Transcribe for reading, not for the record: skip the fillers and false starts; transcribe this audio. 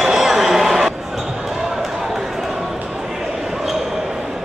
Glory.